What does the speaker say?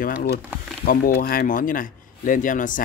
Cho bác luôn. Combo hai món như này lên cho em là.